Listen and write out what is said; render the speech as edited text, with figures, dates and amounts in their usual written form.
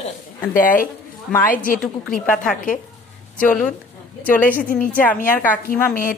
দেয়, মায়ের যেটুকু কৃপা থাকে। চলুন, চলে এসেছি নিচে, আমি আর কাকিমা। মেয়ে।